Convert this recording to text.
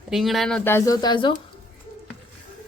રીંગણાનો તાજો તાજો.